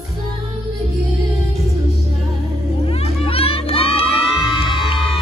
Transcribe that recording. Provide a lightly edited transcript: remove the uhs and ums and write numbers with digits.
Sun begins to shine.